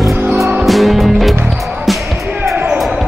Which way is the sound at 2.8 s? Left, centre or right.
Centre.